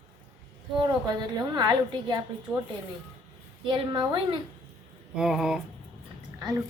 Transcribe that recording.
થોડોક જ, એટલે હું આલુ ટીકી આપણી ચોટે નહીં, તેલમાં હોય ને. હા હા. આલુ.